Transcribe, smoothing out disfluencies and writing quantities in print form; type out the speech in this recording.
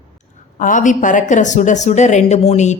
ஆவி பறக்கிற சுட சுட 2-3.